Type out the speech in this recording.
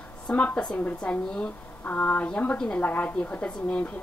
समाप्त सेङबुरी चाहिँ नि याम्बा किन लगादी खोता चाहिँ मेम।